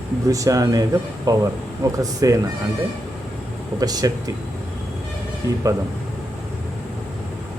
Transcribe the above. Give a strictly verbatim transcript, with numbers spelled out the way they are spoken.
వృష అనేది ఒక పవర్, ఒక సేన, అంటే ఒక శక్తి ఈ పదం.